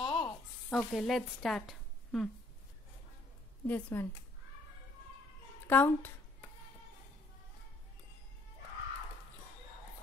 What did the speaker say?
Yes. Okay, let's start. This one. Count.